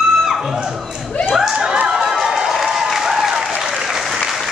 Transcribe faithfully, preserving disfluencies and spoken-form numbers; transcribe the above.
Thank you.